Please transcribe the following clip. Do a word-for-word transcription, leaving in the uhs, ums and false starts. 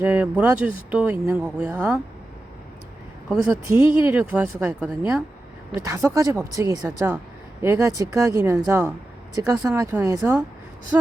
몰아줄 수도 있는 거고요. 거기서 D 길이를 구할 수가 있거든요. 우리 다섯 가지 법칙이 있었죠. 얘가 직각이면서 직각삼각형에서.